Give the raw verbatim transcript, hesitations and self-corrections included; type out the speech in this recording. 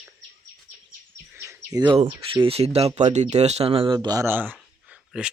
ಇದು ಶ್ರೀ ಸಿದ್ದಪ್ಪಾಜಿ ದೇವಸ್ಥಾನದ ದ್ವಾರ.